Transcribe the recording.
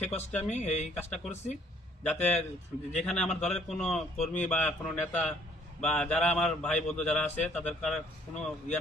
কষ্টে আমি এই কাজটা করেছি, যাতে যেখানে আমার দলের কোনো কর্মী বা কোনো নেতা বা যারা আমার ভাই বন্ধু যারা আছে তাদের কোনো ইয়ে।